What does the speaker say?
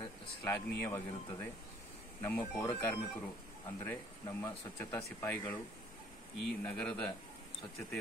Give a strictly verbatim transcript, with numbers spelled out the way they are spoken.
ಶ್ಲಾಘನೀಯವಾಗಿರುತ್ತದೆ. ನಮ್ಮ ಪೌರ ಕಾರ್ಮಿಕರು ಅಂದರೆ ನಮ್ಮ ಸ್ವಚ್ಛತಾ ಸಿಪಾಯಿಗಳು ಈ ನಗರದ ಸ್ವಚ್ಛತೆ.